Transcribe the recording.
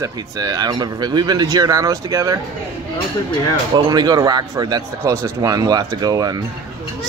Pizza. I don't remember if we've been to Giordano's together. I don't think we have. Well, when we go to Rockford, that's the closest one. We'll have to go and